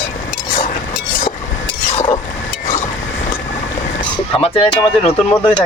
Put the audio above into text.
আমার চ্যানেলে তোমাদের নতুন বন্ধু হয়ে।